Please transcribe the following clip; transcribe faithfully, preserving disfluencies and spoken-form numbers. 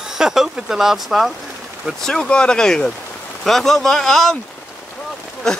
Open te laten staan met zulke harde regen. Vraag dat maar aan.